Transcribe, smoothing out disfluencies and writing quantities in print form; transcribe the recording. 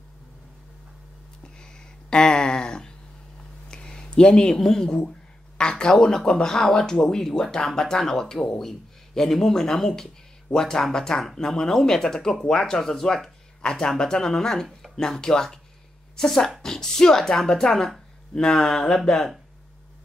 Yaani Mungu akaona kwamba hawa watu wawili wataambatana wakiwa wawili, yaani mume na mke wataambatana, na mwanaume atatakiwa kuwaacha wazazi wake, ataambatana na nani? Na mke wake. Sasa sio ataambatana na labda.